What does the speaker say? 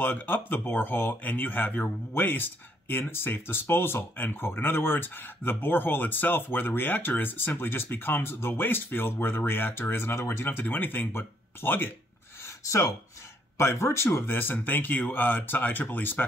Plug up the borehole and you have your waste in safe disposal, end quote. In other words, the borehole itself where the reactor is simply just becomes the waste field where the reactor is. In other words, you don't have to do anything but plug it. So by virtue of this, and thank you to IEEE.